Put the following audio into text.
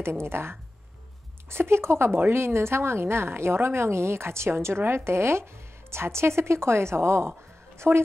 됩니다. 스피커가 멀리 있는 상황이나 여러 명이 같이 연주를 할 때 자체 스피커에서 소리가